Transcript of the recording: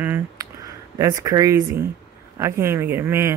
That's crazy. I can't even get a man.